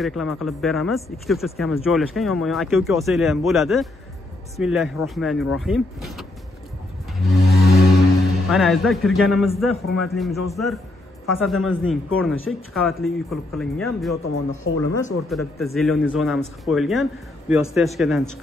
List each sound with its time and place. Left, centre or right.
0.0 s a man's voice: centre
7.2 s vehicle: centre
7.9 s a man's voice: centre
14.2 s speech: left
15.2 s a man's voice: centre